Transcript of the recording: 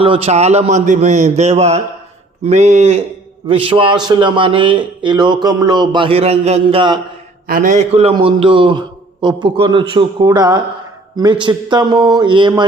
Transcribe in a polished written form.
చాలామంది మీ దేవ మీ విశ్వాసులమని ఈ లోకంలో బహిరంగంగా అనేకుల ముందు ఒప్పుకొనుచు కూడా మీ చిత్తము ఏమై.